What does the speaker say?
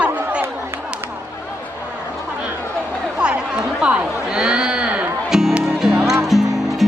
วันมันเต็มตรงนี้ก่อนค่ะ ปล่อยนะคะ อย่าเพิ่งปล่อย